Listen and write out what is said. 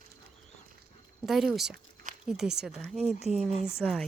Дарюся, іди сюди, іди, мій зай.